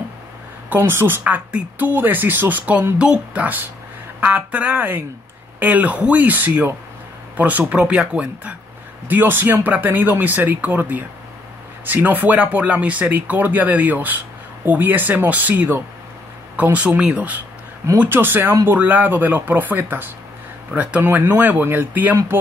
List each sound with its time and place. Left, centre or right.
0.7 s speech: right
20.7 s speech: centre
21.0 s speech: right